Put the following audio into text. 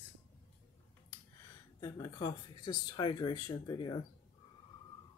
Then my coffee, just hydration video.